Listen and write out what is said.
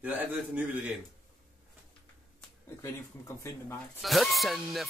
Ja, Edwin er nu weer erin. Ik weet niet of ik hem kan vinden, maar... Het zijn.